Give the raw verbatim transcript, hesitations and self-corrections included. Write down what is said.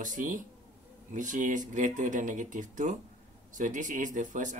C, which is greater than negative two. So this is the first.